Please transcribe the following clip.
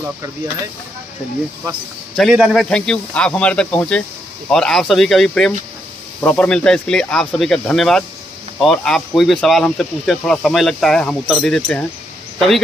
Lock कर दिया है। चलिए बस। चलिए दानिश भाई, thank you, आप हमारे तक पहुँचे और आप सभी का भी प्रेम प्रॉपर मिलता है, इसके लिए आप सभी का धन्यवाद। और आप कोई भी सवाल हमसे पूछते हैं, थोड़ा समय लगता है, हम उत्तर दे देते हैं। कभी।